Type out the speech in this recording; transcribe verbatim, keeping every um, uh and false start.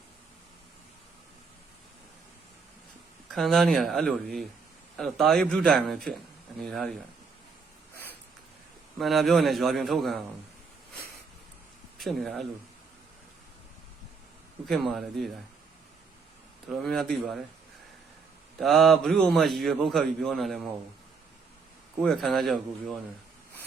ခံစားနေရတယ်အဲ့လိုတွေအဲ့တော့တာရေးဘုဒ္ဓတိုင်လည်းဖြစ်အနေထားတွေကမှန်တာပြောရင်လည်းရွာပြင်ထုတ်ခံအောင်ဖြစ်နေတာအဲ့လိုခုခေတ်မှာလည်းသိတယ်တော်တော်များများသိပါတယ်ဒါဘုရုံမှရည်ရွယ်ပုတ်ခတ်ပြီးပြောနေတာလည်းမဟုတ်ဘူးကိုယ့်ရဲ့ခံစားချက်ကိုပြောနေတာ။